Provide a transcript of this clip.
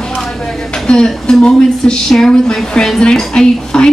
The moments to share with my friends, and I find.